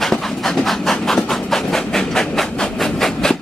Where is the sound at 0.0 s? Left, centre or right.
Centre.